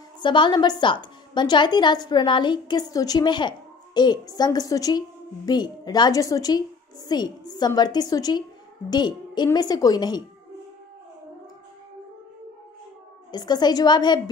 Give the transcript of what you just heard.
सवाल नंबर 7, पंचायती राज प्रणाली किस सूची में है? ए संघ सूची, बी राज्य सूची, सी समवर्ती सूची, डी इनमें से कोई नहीं। इसका सही जवाब है।